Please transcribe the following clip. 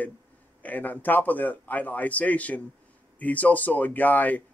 And on top of the idolization, he's also a guy.